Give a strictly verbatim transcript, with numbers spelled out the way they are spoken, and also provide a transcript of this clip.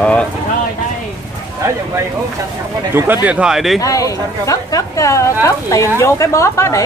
Rồi đây. Chú cất điện thoại đi. Đây, cất cất cất tiền vô cái bóp á để.